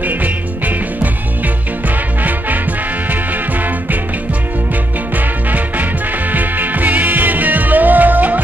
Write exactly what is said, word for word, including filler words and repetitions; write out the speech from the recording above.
Give me love.